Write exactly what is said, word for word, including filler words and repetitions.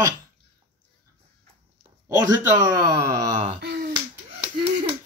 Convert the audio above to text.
어, 됐다.